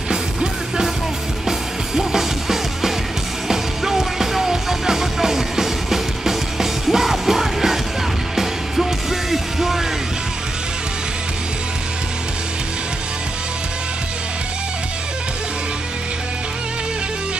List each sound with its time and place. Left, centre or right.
0.1 s music: centre
2.0 s music: centre